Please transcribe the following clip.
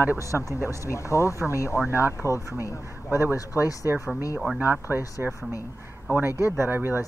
It was something that was to be pulled for me or not pulled for me, whether it was placed there for me or not placed there for me. And when I did that, I realized